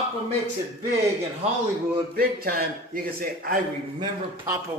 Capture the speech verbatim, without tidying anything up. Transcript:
Papa makes it big in Hollywood, big time, you can say, I remember Papa.